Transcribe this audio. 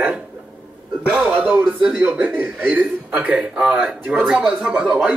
No, I don't want to send your man, Aiden. Okay, do you want to talk about? Why you